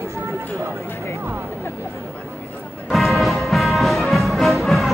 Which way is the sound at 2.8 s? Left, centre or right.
Centre.